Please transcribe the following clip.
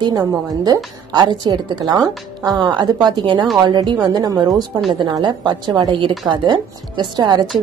நம்ம வந்து அரைச்சி எடுத்துக்கலாம். அது பார்த்தீங்கன்னா ஆல்ரெடி வந்து நம்ம ரோஸ்ட் பண்ணதுனால பச்சை வாடை இருக்காது. ஜஸ்ட் அரைச்சி.